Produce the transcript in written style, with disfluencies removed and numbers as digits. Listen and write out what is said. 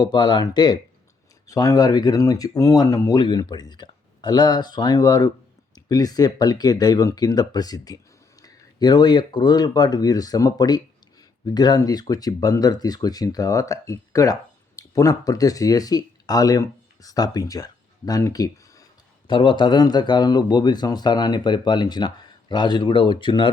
గోపాల అంటే స్వామివారి విగ్రహం నుంచి ఊ అన్న మూలిగి వినపడిందిట. అలా స్వామివారు పిలిస్తే పలికే దైవం కింద ప్రసిద్ధి. 21 రోజుల పాటు వీరు శ్రమపడి విగ్రహాన్ని తీసుకొచ్చి బందర్ తీసుకొచ్చిన తర్వాత ఇక్కడ పునఃప్రతిష్ఠ చేసి ఆలయం స్థాపించారు. దానికి తర్వాత తదనంతర కాలంలో బొబ్బిలి సంస్థానాన్ని పరిపాలించిన రాజులు కూడా వచ్చున్నారు.